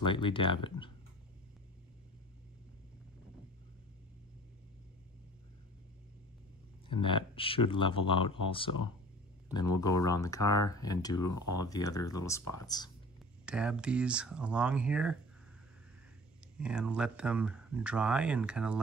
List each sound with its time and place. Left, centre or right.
0.0 s speech: centre
6.9 s speech: centre
9.8 s speech: centre
11.1 s speech: left
11.6 s speech: centre
13.5 s speech: centre
16.5 s speech: centre